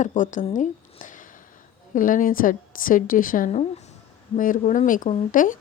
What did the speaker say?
సరిపోతుంది. ఇలా నేను సెట్ చేశాను. మీరు కూడా మీకు ఉంటే.